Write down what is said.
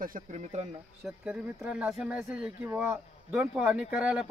शेतकरी मित्रांना? शेतकरी मित्रांना असं मेसेज आहे की बुवा दोन फवारणी करायला.